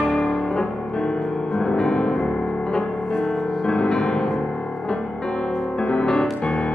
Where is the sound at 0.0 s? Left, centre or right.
Centre.